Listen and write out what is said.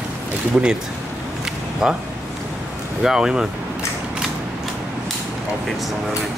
Olha que bonito. Ó. Legal, hein, mano? Ó o pentezão dela.